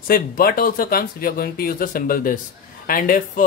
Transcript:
So if but also comes, we are going to use the symbol this. And if